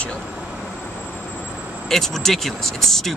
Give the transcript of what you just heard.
It's ridiculous. It's stupid.